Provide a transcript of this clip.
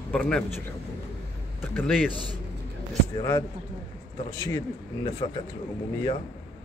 برنامج الحكومة: تقليص الاستيراد، ترشيد النفقات العمومية.